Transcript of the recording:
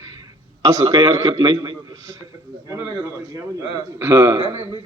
असो, काही हरकत नाही. हा.